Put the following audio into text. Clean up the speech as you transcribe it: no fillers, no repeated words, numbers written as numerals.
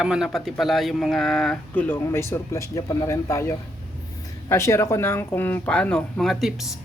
Na pati pala yung mga gulong, may surplus Japan na rin tayo. Share ako ng kung paano, mga tips.